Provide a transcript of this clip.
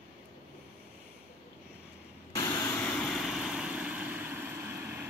(no speech)